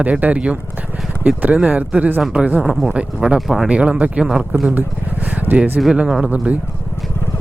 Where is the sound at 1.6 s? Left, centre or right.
Right.